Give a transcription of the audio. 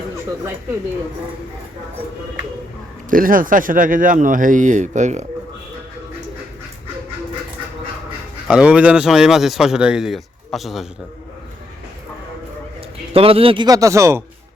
ইলিশ মাছ 400 টাকা কেজি। আমন হেই তাই। আর অভিযানের সময় এই মাছে 600 টাকা কেজি গেছে, 500-600 টাকা। তোমরা দুজন কি করতেছো?